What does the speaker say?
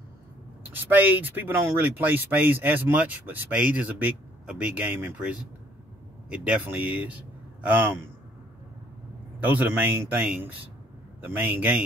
Spades, people don't really play spades as much, but spades is a big game in prison. It definitely is. Those are the main things, the main games.